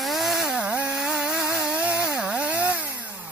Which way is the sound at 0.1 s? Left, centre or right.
Centre.